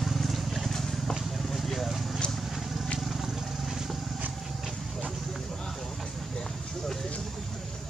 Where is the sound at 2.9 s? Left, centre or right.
Centre.